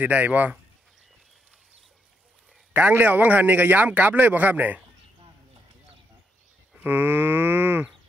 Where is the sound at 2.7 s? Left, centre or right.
Right.